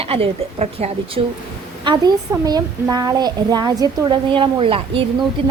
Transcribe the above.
Alert പ്രഖ്യാപിച്ചു. അതേസമയം നാളെ രാജ്യത്തുടനീളമുള്ള 200.